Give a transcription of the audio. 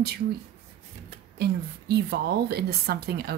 To evolve into something of